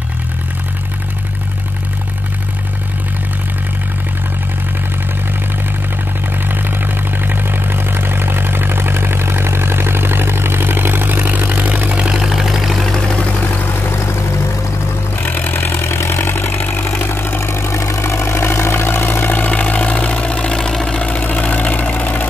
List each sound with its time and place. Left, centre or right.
6.5 s vehicle: right
12.2 s vehicle: centre
15.6 s vehicle: left
16.3 s vehicle: left
17.5 s vehicle: left; by 21.0 s centre
21.0 s vehicle: left